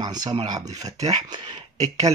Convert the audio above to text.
عن سمر عبد الفتاح. اتكلم.